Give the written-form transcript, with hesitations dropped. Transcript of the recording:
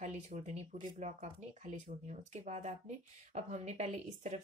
खाली छोड़ देनी, पूरे ब्लॉक आपने खाली छोड़ने हैं। उसके बाद आपने अब हमने पहले इस तरफ।